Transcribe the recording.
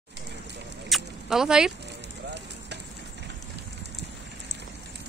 ¿Vamos a ir?